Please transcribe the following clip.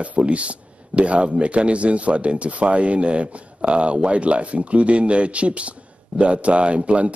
Police. They have mechanisms for identifying wildlife, including chips that are implanted.